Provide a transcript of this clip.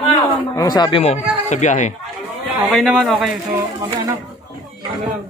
Ano sabi mo sa biyahe? Okay naman, okay. So, mag-ano? Ano lang.